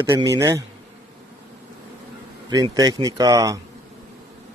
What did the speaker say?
De mine, prin tehnica.